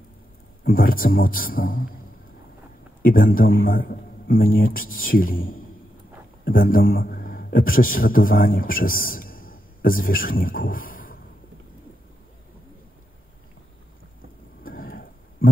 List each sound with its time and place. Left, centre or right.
0.7 s a man's voice: left
3.0 s a man's voice: left
14.6 s a sound: left